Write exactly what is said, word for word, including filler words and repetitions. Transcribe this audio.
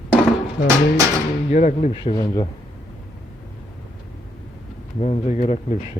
Yani gerekli bir şey bence. Bence gerekli bir şey.